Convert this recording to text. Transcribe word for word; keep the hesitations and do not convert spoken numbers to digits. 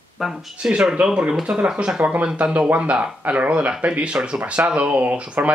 Vamos. Sí, sobre todo porque muchas de las cosas que va comentando Wanda a lo largo de las pelis sobre su pasado o su forma